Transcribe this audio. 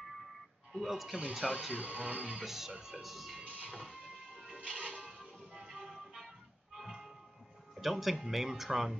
Who else can we talk to on the surface? I don't think Maimtron